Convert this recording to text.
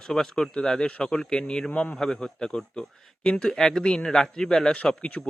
বসবাস করতো তাদের সকলকে নির্মমভাবে হত্যা করত। কিন্তু একদিন রাত্রিবেলা সব কিছু।